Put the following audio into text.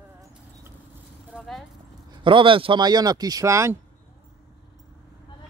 Ravens, ha már jön a kislány.